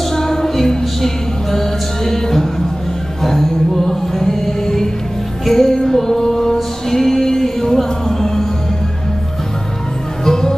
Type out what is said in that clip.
双隐形的翅膀，带我飞，给我希望。